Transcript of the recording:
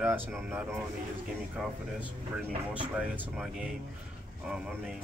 Shots and I'm not on, they just give me confidence, bring me more swagger to my game. I mean,